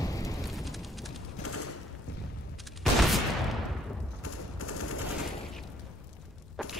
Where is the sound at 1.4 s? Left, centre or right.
Left.